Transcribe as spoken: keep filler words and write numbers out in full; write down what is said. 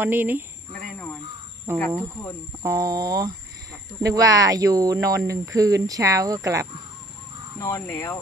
อนนี่นี่ ไม่ได้นอน อ๋อ กลับทุกคน อ๋อ กลับทุกคน นึกว่าอยู่นอนหนึ่งคืนเช้าก็กลับ นอนแล้ว